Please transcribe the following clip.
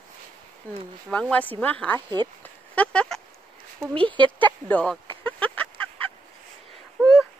หวังว่าสิมาหาเห็ด บ่มีเห็ดจักดอก